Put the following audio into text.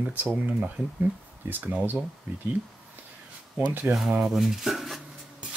Langgezogenen nach hinten, die ist genauso wie die. Und wir haben